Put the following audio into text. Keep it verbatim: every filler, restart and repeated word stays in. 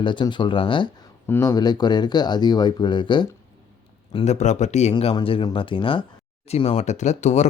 லட்சம் சொல்கிறாங்க. இன்னும் விலை குறையிறதுக்கு அதிக வாய்ப்புகள் இருக்குது. இந்த ப்ராப்பர்ட்டி எங்கே அமைஞ்சிருக்குன்னு பார்த்தீங்கன்னா, திருச்சி மாவட்டத்தில் துவர.